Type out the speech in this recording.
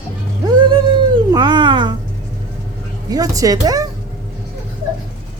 মা, কি হচ্ছে এটা?